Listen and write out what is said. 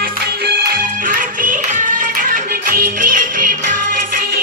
से।